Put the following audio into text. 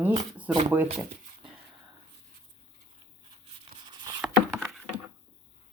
Зробити.